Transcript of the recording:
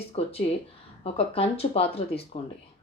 తీసుకొచ్చి ఒక కంచు పాత్ర తీసుకోండి.